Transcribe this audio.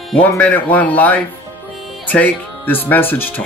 1 minute, one life. Take this message to